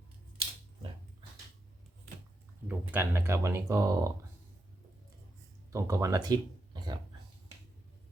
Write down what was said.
นะ ดูกันนะครับ วันนี้ก็ ตรงกับวันอาทิตย์นะครับ